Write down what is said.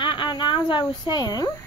And as I was saying,